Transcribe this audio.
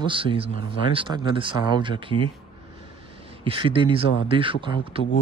Vocês, mano, vai no Instagram dessa Audi aqui e fideliza lá, deixa o carro que o Toguro.